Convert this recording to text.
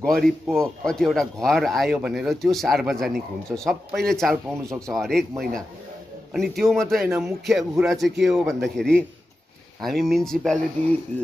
गरिबको कतिवटा घर आयो भनेर त्यो सार्वजनिक हुन्छ, सबैले चाल पाउनु सक्छ हरेक महिना। अनि त्यो मात्रै होइन, मुख्य कुरा चाहिँ के हो भन्दाखेरि हामी म्युनिसिपालिटी।